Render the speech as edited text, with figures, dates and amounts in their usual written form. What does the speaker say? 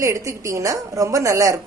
எடுத்துக்கிட்டீங்கன்னா ரொம்ப நல்லா இருக்கும்.